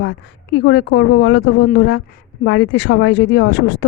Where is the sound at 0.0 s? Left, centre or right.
Left.